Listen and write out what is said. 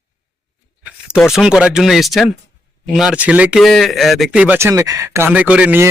দর্শন করার জন্য এসছেন। ওনার ছেলেকে দেখতেই পাচ্ছেন কাঁধে করে নিয়ে।